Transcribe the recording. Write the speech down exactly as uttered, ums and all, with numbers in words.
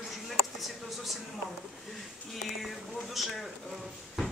В журналістиці то зовсім немало. І було дуже е,